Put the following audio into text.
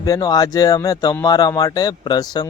બહેનો, આજે અમે તમારા માટે પ્રસંગ.